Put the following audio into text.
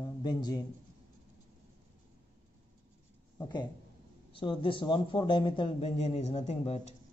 Benzene. Okay, so this 1,4-dimethylbenzene is nothing but